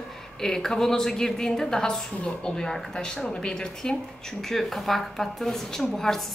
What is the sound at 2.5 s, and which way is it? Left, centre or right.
A woman's voice, centre.